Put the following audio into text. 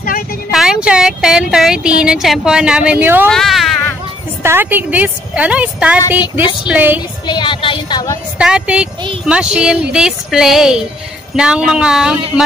Time check, 10:30. Nang tiyempohan namin yung static display. Display ata yung tawag. Static machine display ng mga